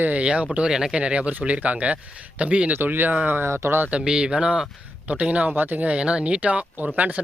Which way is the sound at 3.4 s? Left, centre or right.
Right.